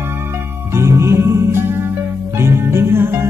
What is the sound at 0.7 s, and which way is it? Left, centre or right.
Music, right.